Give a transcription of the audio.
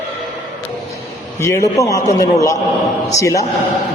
എളുപ്പമാക്കുന്നതിനുള്ള ചില